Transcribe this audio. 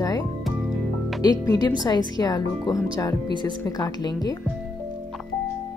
जाए। एक medium size के आलू को हम 4 पीसेस में काट लेंगे।